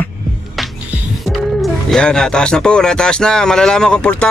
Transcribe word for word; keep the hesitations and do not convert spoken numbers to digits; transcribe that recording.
Yan, nataas na po, nataas na. Malalaman kung full tank.